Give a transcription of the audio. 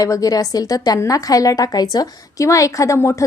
वगैरे असेल तर त्यांना खायला टाकायचं किंवा एखादं मोठं.